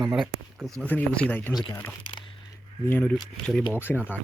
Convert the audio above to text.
നമ്മുടെ ക്രിസ്മസിന് യൂസ് ചെയ്ത ഐറ്റംസൊക്കെയാണ് കേട്ടോ. ഇത് ഞാനൊരു ചെറിയ ബോക്സിനകത്താക്കി.